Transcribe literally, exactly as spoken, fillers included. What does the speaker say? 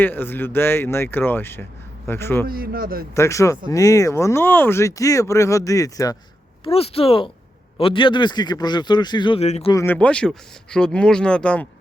З людей найкраще. Так що, Воно їй надо. Так що, ні, воно в житті пригодиться. Просто, от я дивись, скільки прожив, сорок шість років, я ніколи не бачив, що от можна там.